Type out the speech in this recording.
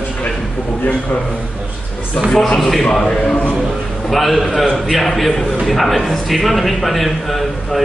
Entsprechend propagieren können. Das ist ein Forschungsthema. Weil wir haben ja dieses Thema nämlich bei